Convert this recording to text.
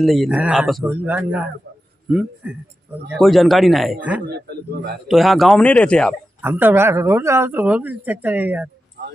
रही है आपस में? कोई जानकारी ना है। तो यहाँ गांव में नहीं रहते आप? हम तो रोज आओ तो रोज चले जाते।